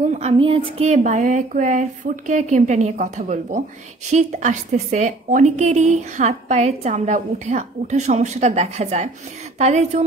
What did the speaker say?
আমি আজকে বায়োঅ্যাকোয়ার food care ক্রিমটা নিয়ে কথা বলবো। শীত আসতেছে, অনেকেরই হাত পায়ের চামড়া উঠা সমস্যাটা দেখা যায়, তাদের জন্য।